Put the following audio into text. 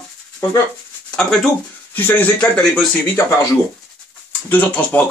Parce que, après tout, si ça les éclate d'aller bosser 8 heures par jour, 2 heures de transport en